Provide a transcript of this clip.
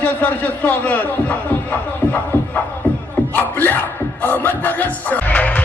सरसे स्वागत. आपल्या अहमदनगर.